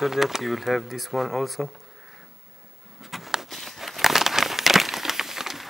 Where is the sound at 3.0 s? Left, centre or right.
Centre.